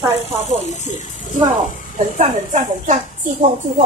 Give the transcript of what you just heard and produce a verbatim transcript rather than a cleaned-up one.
再发作一次，这摆吼很胀很胀很胀，刺痛刺痛。